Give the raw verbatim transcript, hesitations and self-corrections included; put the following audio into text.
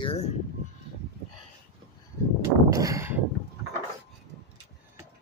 Here.